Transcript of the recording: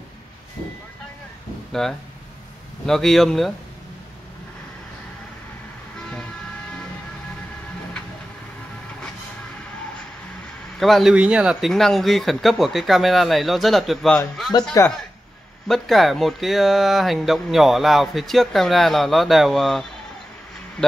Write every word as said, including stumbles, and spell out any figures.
Đấy, nó ghi âm nữa. Đấy. Các bạn lưu ý nha, là tính năng ghi khẩn cấp của cái camera này nó rất là tuyệt vời. Bất kể bất kể một cái hành động nhỏ nào phía trước camera là nó đều.